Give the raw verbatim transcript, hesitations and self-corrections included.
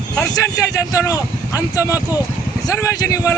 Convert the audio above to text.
Percentage ఎంతనో అంత మాకు రిజర్వేషన్ ఇవ్వాలి.